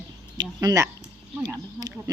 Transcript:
Ndak.